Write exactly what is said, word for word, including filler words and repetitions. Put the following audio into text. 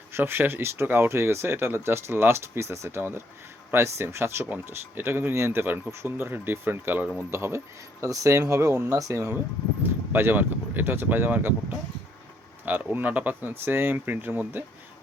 সব শেষ, stock out হয়ে গেছে। এটা just last piece আছে। এটা আমাদের প্রাইস সেম সাতশো পঞ্চাশ। এটা কিন্তু নিয়ে নিতে পারেন, খুব সুন্দর একটা ডিফারেন্ট কালারের মধ্যে হবে। তাতে সেম হবে ওড়না, সেম হবে পায়জামার কাপড়। এটা হচ্ছে পায়জামার কাপড়টা, আর ওড়নাটা পাচ্ছেন সেম প্রিন্টের মধ্যে।